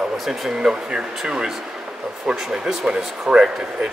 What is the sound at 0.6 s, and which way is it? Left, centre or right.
Speech, centre.